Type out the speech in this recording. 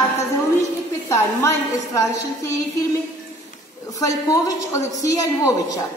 З геологічних питань Майн Екстракшн цієї фірми Фалькович Олексія Львовича.